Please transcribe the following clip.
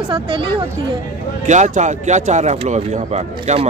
सौतेली होती है। क्या चाह रहे हैं आप लोग अभी यहाँ पर आकर? क्या?